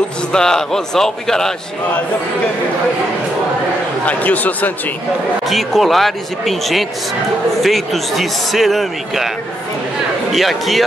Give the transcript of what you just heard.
Produtos da Rosalvo Igarashi. Aqui o seu Santinho. Aqui colares e pingentes feitos de cerâmica. E aqui